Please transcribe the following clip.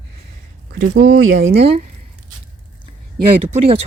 그리고 이 아이도 뿌리가